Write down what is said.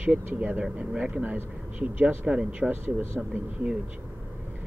Shit together and recognize she just got entrusted with something huge.